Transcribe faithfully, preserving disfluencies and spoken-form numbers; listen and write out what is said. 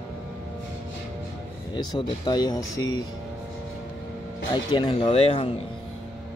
Esos detalles así, hay quienes lo dejan.